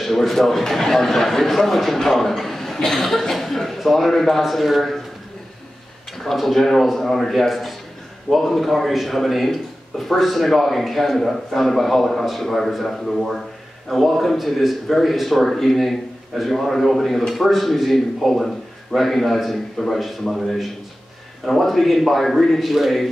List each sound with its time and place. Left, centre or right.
0.0 s a man's voice: centre
6.3 s a man's voice: centre